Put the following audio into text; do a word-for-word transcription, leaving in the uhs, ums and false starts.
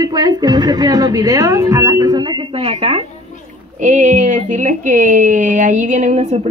Pues que no se pierdan los videos. A las personas que están acá, eh, decirles que ahí viene una sorpresa.